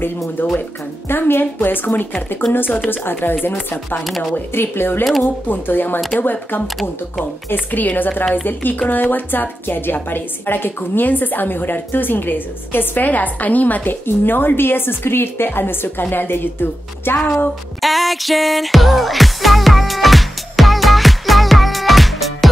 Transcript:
El mundo webcam. También puedes comunicarte con nosotros a través de nuestra página web www.diamantewebcam.com. Escríbenos a través del icono de WhatsApp que allí aparece para que comiences a mejorar tus ingresos. ¿Qué esperas? Anímate y no olvides suscribirte a nuestro canal de YouTube. ¡Chao! Action.